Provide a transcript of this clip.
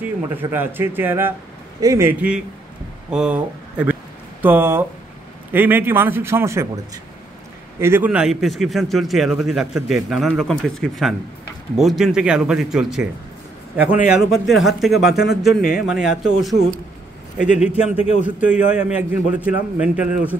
মোটাসোটা আছে চেহারা। এই মেয়েটি তো এই মেয়েটি মানসিক সমস্যায় পড়েছে। এই দেখুন না, এই প্রেসক্রিপশান চলছে অ্যালোপ্যাথি ডাক্তারদের, নানান রকম প্রেসক্রিপশান বহুত দিন থেকে অ্যালোপ্যাথি চলছে। এখন এই অ্যালোপ্যাথিদের হাত থেকে বাঁচানোর জন্যে মানে এত ওষুধ, এই যে লিথিয়াম থেকে ওষুধ তৈরি হয়, আমি একদিন বলেছিলাম মেন্টালের ওষুধ।